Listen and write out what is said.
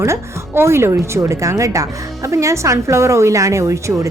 Oil ഒഴിച്ചു കൊടുക്കാം കേട്ടോ. അപ്പം ഞാൻ സൺഫ്ലവർ ഓയിലാണ് ഒഴിച്ചു കൊടുത്തത്.